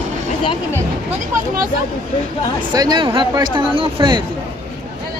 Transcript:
Mas é aqui mesmo. Tá de quanto, moça? Sei não, o rapaz tá lá na frente.